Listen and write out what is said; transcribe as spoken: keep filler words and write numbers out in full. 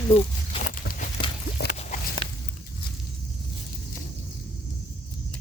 ลูก